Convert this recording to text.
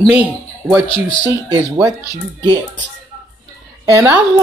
Me, what you see is what you get. And I